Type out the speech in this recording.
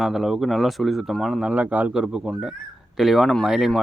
அளவுக்கு நல்ல சுழி சுத்தமான நல்ல கால் கருப்பு கொண்ட தெளிவான மயிலை மாடு.